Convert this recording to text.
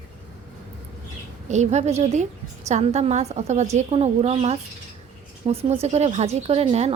এইভাবে যদি চান্দা মাছ অথবা যে কোনো গুঁড়ো মাছ মুচমুচে করে ভাজি করে নেন।